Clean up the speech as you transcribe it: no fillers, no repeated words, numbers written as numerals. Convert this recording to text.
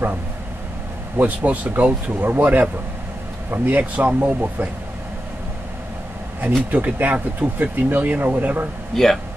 From, was supposed to go to, or whatever, from the ExxonMobil thing. And he took it down to 250 million or whatever. Yeah.